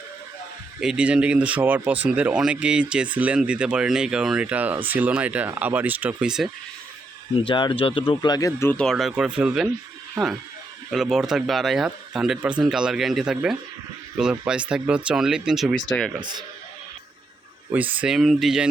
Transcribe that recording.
এই ডিজাইনটা কিন্তু সবার পছন্দের, অনেকেই চেয়েছিলেন, দিতে পারেনি, কারণ এটা ছিল না, এটা আবার স্টক হয়েছে। যার যতটুকু লাগে দ্রুত অর্ডার করে ফেলবেন। হ্যাঁ, এগুলো বড় থাকবে 2.5 হাত, 100% কালার গ্যারান্টি থাকবে। এগুলোর প্রাইস থাকবে হচ্ছে অনলি 320 টাকা গাছ। ওই সেম ডিজাইন।